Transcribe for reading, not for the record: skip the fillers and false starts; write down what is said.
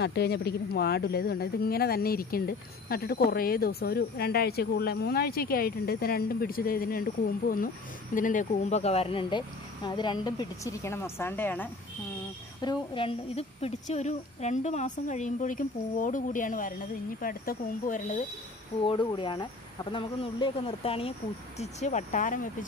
നട്ട് കഴിഞ്ഞപ്പോഴേക്കും വാടില്ല. ഇത് കണ്ടോ, ഇതിങ്ങനെ തന്നെ ഇരിക്കുന്നുണ്ട്. നട്ടിട്ട് കുറേ ദിവസം, ഒരു രണ്ടാഴ്ച കൂടുതൽ മൂന്നാഴ്ചയൊക്കെ ആയിട്ടുണ്ട്. ഇത് രണ്ടും പിടിച്ചത്, ഇതിന് രണ്ട് കൂമ്പ് വന്നു, ഇതിനെന്തേ കൂമ്പൊക്കെ വരണുണ്ട്. അത് രണ്ടും പിടിച്ചിരിക്കണം മൊസാണ്ടയാണ്. ഒരു രണ്ട് ഇത് പിടിച്ച് ഒരു 2 മാസം കഴിയുമ്പോഴേക്കും പൂവോട് കൂടിയാണ് വരണത്. ഇനിയിപ്പോൾ അടുത്ത കൂമ്പ് വരണത് പൂവോട് കൂടിയാണ്. അപ്പം നമുക്ക് നുള്ളിയൊക്കെ നിർത്തുകയാണെങ്കിൽ കുറ്റിച്ച് വട്ടാരം വെപ്പിച്ച്.